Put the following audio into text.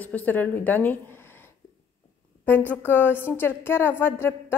Spusele lui Dani, pentru că, sincer, chiar avea dreptate.